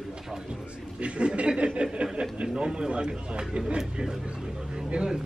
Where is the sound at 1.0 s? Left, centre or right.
Right.